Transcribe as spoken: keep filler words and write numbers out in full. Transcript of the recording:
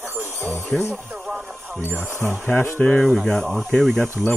Okay. We got some cash there. We got, okay, we got to level.